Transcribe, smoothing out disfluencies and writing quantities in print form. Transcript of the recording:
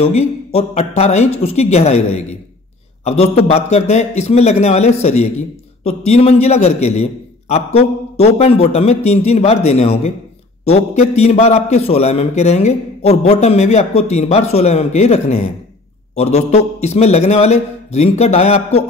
होगी और 18 इंच उसकी गहराई रहेगी। अब दोस्तों बात करते हैं इसमें लगने वाले सरिये की। तो 3 मंजिला घर के लिए आपको top and bottom में 3-3 बार देने होंगे। टॉप के 3 बार आपके 16 mm के रहेंगे और बॉटम में भी आपको 3 बार 16 mm के ही रखने हैं। और दोस्तों इसमें लगने वाले रिंग का डाया आपको